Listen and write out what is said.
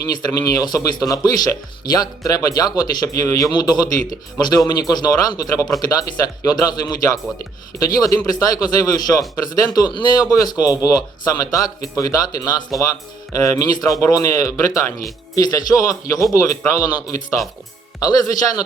Міністр мені особисто напише, як треба дякувати, щоб йому догодити. Можливо, мені кожного ранку треба прокидатися і одразу йому дякувати. І тоді Вадим Пристайко заявив, що президенту не обов'язково було саме так відповідати на слова міністра оборони Британії, після чого його було відправлено у відставку. Але, звичайно,